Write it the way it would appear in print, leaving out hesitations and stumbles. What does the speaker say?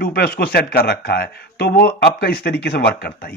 पे उसको सेट कर रखा है, तो वो आपका इस तरीके से वर्क करता है।